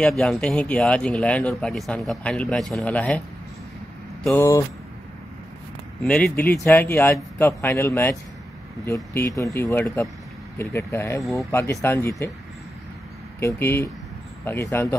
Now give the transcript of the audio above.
आप जानते हैं कि आज इंग्लैंड और पाकिस्तान का फाइनल मैच होने वाला है। तो मेरी दिली इच्छा है कि आज का फाइनल मैच जो T20 world cup cricket का है वो पाकिस्तान जीते, क्योंकि पाकिस्तान तो।